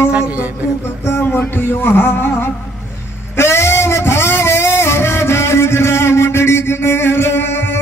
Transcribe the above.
થાકી જાય બેઠા. વટિયો હાથ એ વધાવો રાજા યુગરા મંડળી.